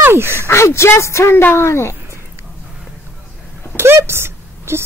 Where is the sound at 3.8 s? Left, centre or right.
Right.